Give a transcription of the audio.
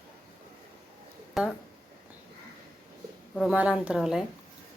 रुमाल अंतरवला आहे.